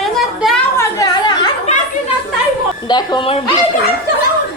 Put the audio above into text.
দেখো আমার।